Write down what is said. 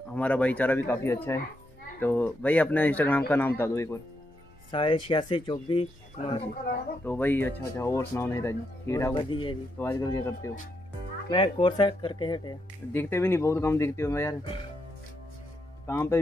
हमारा भाईचारा भी काफ़ी अच्छा है। तो भाई अपने इंस्टाग्राम का नाम बता दो एक बार। साहिल 8624 कुमार। तो भाई अच्छा, और सुनाओ नेता जी, ठीक ठाक हो? बढ़िया जी। तो आजकल क्या करते हो? मैं कोर्स करके हटे। दिखते भी नहीं, बहुत कम दिखते हो मैं यार, काम पे।